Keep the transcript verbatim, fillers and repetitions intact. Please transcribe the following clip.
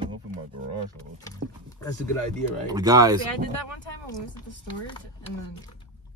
Hopefully my garage will open. That's a good idea, right? Guys. Yeah, I did that one time when we was at the storage, and then.